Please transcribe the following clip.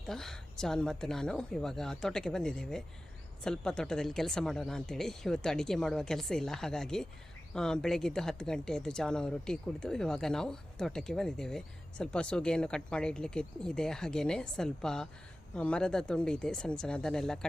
John ಮತ್ತು ನಾನು ಇವಾಗ ತೋಟಕ್ಕೆ ಬಂದಿದ್ದೇವೆ. ಸ್ವಲ್ಪ ತೋಟದಲ್ಲಿ ಕೆಲಸ ಮಾಡೋಣ ಅಂತೇಳಿ. ಇವತ್ತು ಅಡಿಗೆ ಮಾಡುವ ಕೆಲಸ ಇಲ್ಲ, ಹಾಗಾಗಿ ಬೆಳಗ್ಗಿದ್ದು 10 ಗಂಟೆ ಎದ್ದು ಜಾನ್ ಅವರು ಟೀ ಕುಡಿದು ಇವಾಗ ನಾವು ತೋಟಕ್ಕೆ ಬಂದಿದ್ದೇವೆ. ಸ್ವಲ್ಪ ಸೋಗೆಯನ್ನು ಕಟ್ ಮಾಡಿ ಇಡಲಿಕ್ಕೆ ಇದೆ, ಹಾಗೆಯೇ ಸ್ವಲ್ಪ ಮರದ ತುಂಡು ಇದೆ ಸಣ್ಣ ಸಣ್ಣ, ಅದನ್ನೆಲ್ಲ ಕಟ್.